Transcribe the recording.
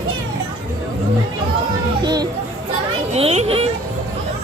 Mm-hmm.